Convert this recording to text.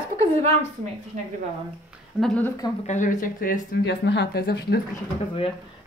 Pokazywałam w sumie, jak coś nagrywałam. A nad lodówkę pokażę, wiecie, jak to jest z tym wjazd na chatę, zawsze lodówkę się pokazuje.